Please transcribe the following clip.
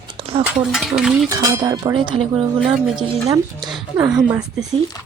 তো এখন আমি খাওয়া দাওয়ার পরে থালিগুলো মেজে নিলাম, মাজতেছি।